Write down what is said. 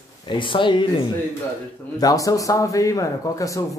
É isso aí, Lin. É isso aí, brother. Tamo Dá o seu salve aí, mano. Qual que é o seu